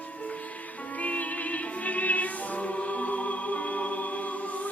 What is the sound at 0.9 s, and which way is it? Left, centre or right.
Music, left.